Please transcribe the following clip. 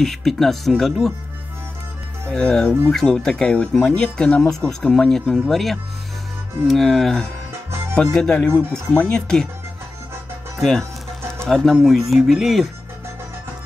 2015 году вышла вот такая вот монетка на Московском монетном дворе. Подгадали выпуск монетки к одному из юбилеев.